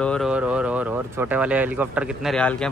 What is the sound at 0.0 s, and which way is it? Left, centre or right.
Speech, centre.